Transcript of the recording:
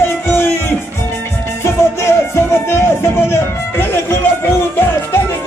Zapatea, zapatea, zapatea. Dale con la punta, dale.